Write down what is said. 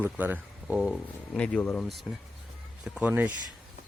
O ne diyorlar onun ismini? İşte Cornish.